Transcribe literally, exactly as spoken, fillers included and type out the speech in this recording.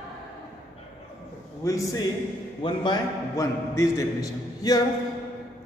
We'll see one by one this definition. Here.